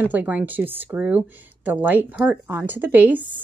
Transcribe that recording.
Simply going to screw the light part onto the base.